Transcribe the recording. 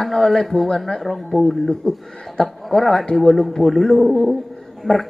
Oleh buwan 20. Tekor awak dhewe 80 lho.